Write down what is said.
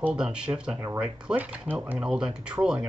Hold down Shift, I'm going to right click. No, I'm going to hold down Control, I'm going